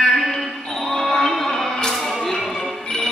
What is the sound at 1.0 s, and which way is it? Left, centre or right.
Music, centre.